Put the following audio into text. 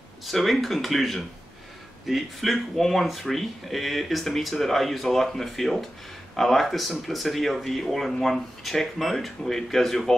So in conclusion, the Fluke 113 is the meter that I use a lot in the field. I like the simplicity of the all-in-one check mode, where it does your